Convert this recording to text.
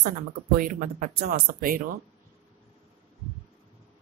நமக்கு போயிடும், அந்த பச்சை வாசம் போயிடும்.